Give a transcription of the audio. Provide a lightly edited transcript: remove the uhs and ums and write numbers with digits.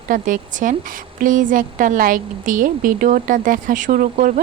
দেখছেন প্লিজ একটা লাইক দিয়ে ভিডিওটা দেখা শুরু করবেন।